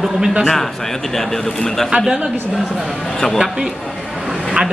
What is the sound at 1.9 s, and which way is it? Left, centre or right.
Speech, centre.